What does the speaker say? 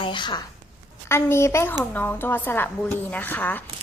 ค่ะ อันนี้เป็นของน้องจังหวัดสระบุรีนะคะ